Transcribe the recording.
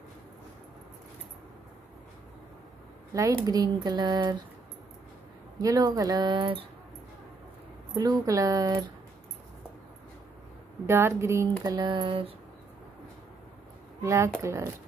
light green color, yellow color, blue color, dark green color, black color.